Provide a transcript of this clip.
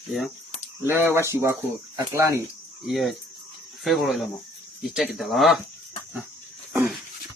လၢဝါဆံးဝါခိၣ်အကျါန့ၣ် ယ favorite လီၤမး, ယကြိုက်တတ်လီၤ.